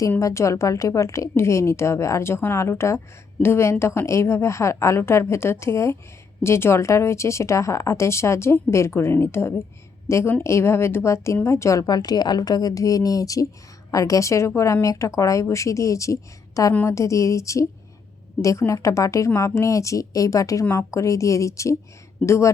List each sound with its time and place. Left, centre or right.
0.2 s a woman's voice: left